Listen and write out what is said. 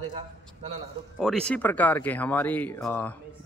और इसी प्रकार के हमारी।